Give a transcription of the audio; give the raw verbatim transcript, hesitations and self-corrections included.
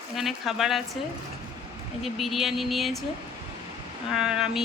এখানে খাবার আছে, এই যে বিরিয়ানি নিয়েছে, আর আমি।